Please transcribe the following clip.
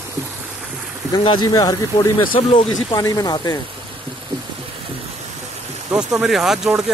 गंगा जी में, हर की पौड़ी में सब लोग इसी पानी में नहाते हैं। दोस्तों मेरी हाथ जोड़ के।